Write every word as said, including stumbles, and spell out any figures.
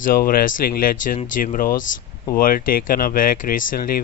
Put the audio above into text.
Of wrestling legend Jim Ross were taken aback recently.